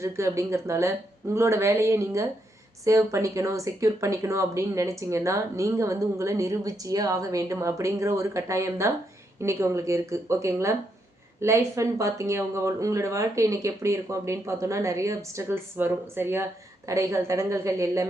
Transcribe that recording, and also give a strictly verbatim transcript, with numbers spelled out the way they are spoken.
இருக்குது அப்படிங்கிறதுனால உங்களோட வேலையை நீங்கள் சேவ் பண்ணிக்கணும், செக்யூர் பண்ணிக்கணும் அப்படின்னு நினச்சிங்கன்னா நீங்கள் வந்து உங்களை நிரூபிச்சியே ஆக வேண்டும் அப்படிங்கிற ஒரு கட்டாயம் தான் இன்றைக்கி உங்களுக்கு இருக்குது. ஓகேங்களா? லைஃப்னு பார்த்தீங்க, உங்கள் உங்களோட வாழ்க்கை இன்றைக்கி எப்படி இருக்கும் அப்படின்னு பார்த்தோன்னா நிறைய அப்டக்கல்ஸ் வரும். சரியா? தடைகள், தடங்கல்கள் எல்லாமே.